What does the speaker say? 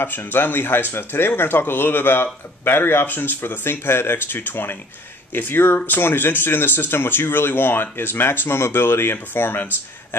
Options. I'm Lee Highsmith. Today we're going to talk a little bit about battery options for the ThinkPad X220. If you're someone who's interested in this system, what you really want is maximum mobility and performance.